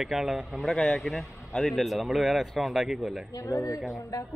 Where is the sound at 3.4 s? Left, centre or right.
Left.